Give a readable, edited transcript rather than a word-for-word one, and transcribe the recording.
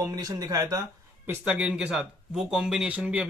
Combination दिखाया था पिस्ता ग्रीन के साथ, वो कॉम्बिनेशन भी।